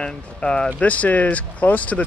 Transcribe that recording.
And this is close to the